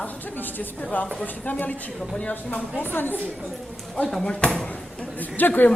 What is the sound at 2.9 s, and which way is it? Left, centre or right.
Speech, left.